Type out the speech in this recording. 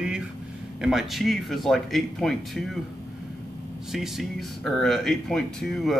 And my Chief is like 8.2 cc's or 8.2.